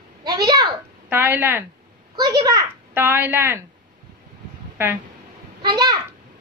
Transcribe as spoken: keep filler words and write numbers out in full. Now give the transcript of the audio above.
Naypyidaw. Thailand. Kohima. Thailand. Punjab.